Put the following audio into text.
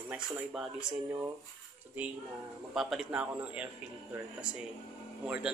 Nice ko na ibahagi sa inyo today na magpapalit na ako ng air filter kasi more than